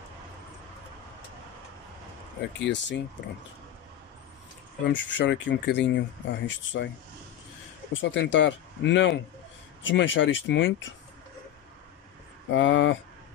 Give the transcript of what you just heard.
Aqui assim, pronto. Vamos puxar aqui um bocadinho. Ah, isto sai. Vou só tentar não desmanchar isto muito. Ah.